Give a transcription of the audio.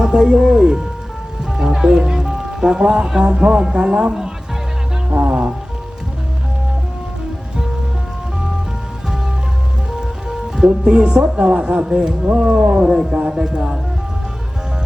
ไทยยุ้ย เป็นจังหวะการฟ้อนการรำ ดนตรีสดนะวะครับนี่ โอ้ ได้การ ได้การ